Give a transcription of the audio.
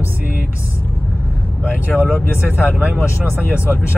M6 و اینکه حالا یه سری تقریبا این ماشین مثلا یه سال پیش.